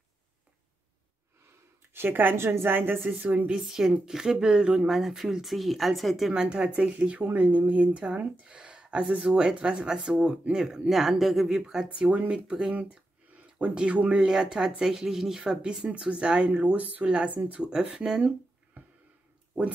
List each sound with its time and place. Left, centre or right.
2.0 s a woman's voice: right
3.1 s speech: right
3.5 s speech: centre
6.3 s speech: centre
7.2 s speech: right
13.4 s a sound: right
13.7 s speech: right
14.2 s speech: centre; by 17.6 s right
17.6 s speech: centre